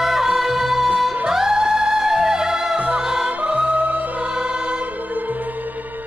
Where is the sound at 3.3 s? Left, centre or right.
Right.